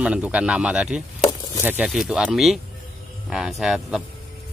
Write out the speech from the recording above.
Menentukan nama tadi, bisa jadi itu Army. Nah, saya tetap.